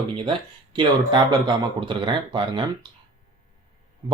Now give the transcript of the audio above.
அப்படிங்கிறத கீழே ஒரு டேப்லர் காமாக கொடுத்துருக்குறேன், பாருங்கள்.